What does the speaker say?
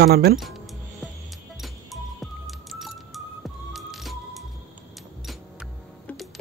জানাবেন।